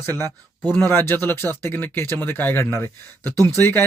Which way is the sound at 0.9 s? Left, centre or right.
Left.